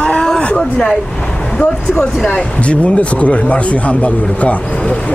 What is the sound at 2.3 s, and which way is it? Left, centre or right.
Speech, left.